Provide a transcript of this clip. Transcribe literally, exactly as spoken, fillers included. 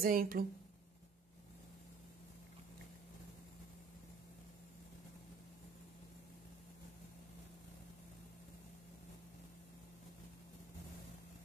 Exemplo.